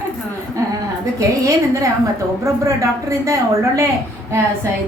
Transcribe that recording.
ಅದಕ್ಕೆ ಏನಂದರೆ ಮತ್ತು ಒಬ್ರೊಬ್ಬರು ಡಾಕ್ಟ್ರಿಂದ ಒಳ್ಳೊಳ್ಳೆ.